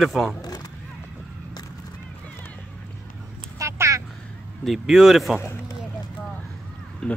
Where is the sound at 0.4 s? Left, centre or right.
Left.